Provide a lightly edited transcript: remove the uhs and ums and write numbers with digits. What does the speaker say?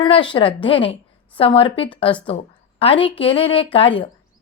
श्रद्धेने समर्पित असतो आणि केलेले कार्य.